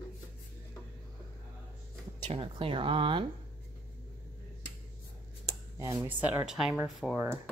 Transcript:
Turn our cleaner on. And we set our timer for